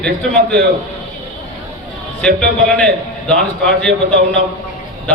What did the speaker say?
Next month సెప్టెంబర్లోనే దాన్ని start చేయబోతా ఉన్నాం.